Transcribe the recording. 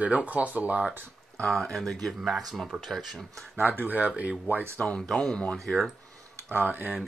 They don't cost a lot, and they give maximum protection. Now, I do have a Whitestone dome on here, and